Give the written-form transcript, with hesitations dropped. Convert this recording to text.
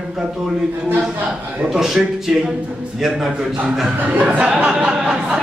Katolików, bo to szybciej, jedna godzina.